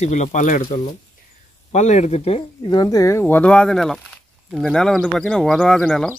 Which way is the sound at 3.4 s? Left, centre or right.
Centre.